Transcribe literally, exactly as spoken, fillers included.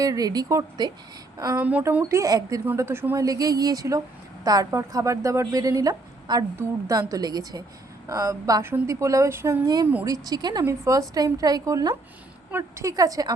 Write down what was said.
Ready করতে মোটামুটি এক দেড় ঘন্টা তো সময় লেগেই গিয়েছিলো। তারপর খাবার দাবার বেড়ে নিলাম, আর দুর্দান্ত লেগেছে। বাসন্তী পোলাওয়ের সঙ্গে মুড়ির চিকেন আমি first time try করলাম, ঠিক আছে।